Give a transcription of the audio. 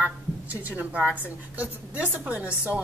Teaching them boxing, because discipline is so